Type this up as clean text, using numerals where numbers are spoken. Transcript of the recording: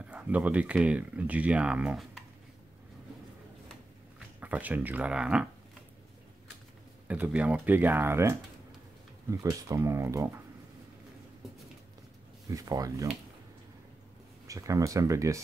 Dopodiché giriamo a faccia in giù la rana e dobbiamo piegare in questo modo il foglio. Cerchiamo sempre di essere